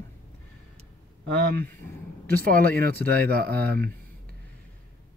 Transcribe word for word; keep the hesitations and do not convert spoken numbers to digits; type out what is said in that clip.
Um, just thought I'd let you know today that um,